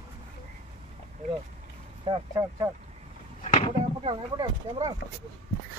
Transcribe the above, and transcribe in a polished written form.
ଛାଡ଼, ଛାଡ଼, ଛାଡ଼। ଏପଟେ, ଏପଟେ, ଏପଟେ, କ୍ୟାମେରା।